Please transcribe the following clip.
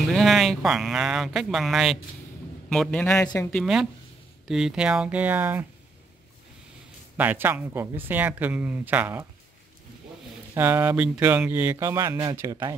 Thứ hai khoảng cách bằng này 1 đến 2 cm tùy theo cái tải trọng của cái xe thường chở. Bình thường thì các bạn chở tải.